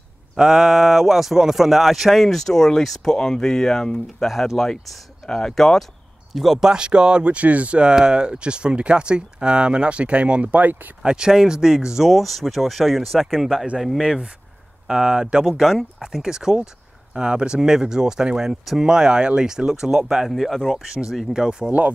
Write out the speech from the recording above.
What else have I got on the front there? I changed, or at least put on the headlight guard. You've got a bash guard, which is just from Ducati, and actually came on the bike. I changed the exhaust, which I'll show you in a second. That is a MIV double gun, I think it's called. But it's a MIV exhaust anyway, and to my eye at least, it looks a lot better than the other options that you can go for. A lot of